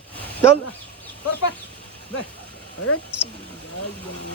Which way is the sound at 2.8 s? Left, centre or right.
Left.